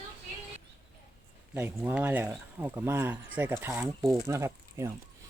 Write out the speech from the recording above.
ได้หัวมาแล้วเอาก็มาใส่กระถางปลูกนะครับพี่น้อง